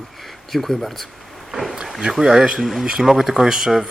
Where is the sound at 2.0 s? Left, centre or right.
Centre.